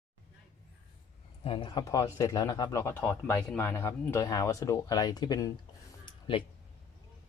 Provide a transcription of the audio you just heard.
นะครับ พอเสร็จแล้วนะครับ เราก็ถอดใบขึ้นมานะครับ โดยหาวัสดุอะไรที่เป็น เหล็ก